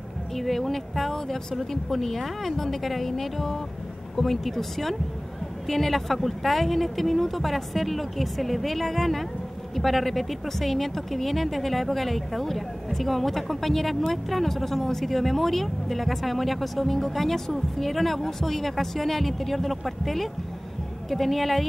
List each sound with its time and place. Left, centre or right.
0.4 s speech: centre